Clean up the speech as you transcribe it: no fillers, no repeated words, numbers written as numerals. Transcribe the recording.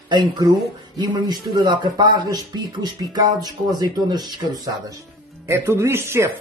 em cru e uma mistura de alcaparras, picles picados com azeitonas descaroçadas. É tudo isto, chefe?